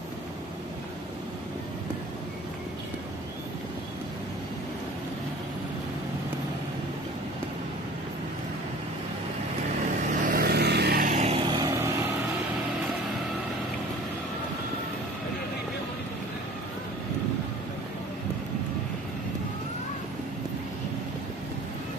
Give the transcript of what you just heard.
(no speech)